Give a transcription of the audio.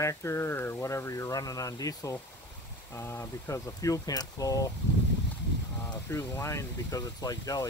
Tractor or whatever you're running on diesel, because the fuel can't flow through the lines because it's like jelly.